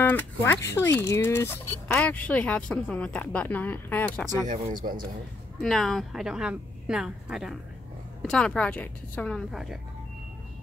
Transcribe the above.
Well, I actually have something with that button on it. I have something. So you have one of these buttons at home? No, I don't have. No, I don't. It's on a project. It's on a project.